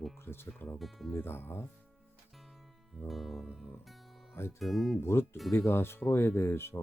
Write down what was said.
그랬을 거라고 봅니다. 하여튼 무릇 우리가 서로에 대해서.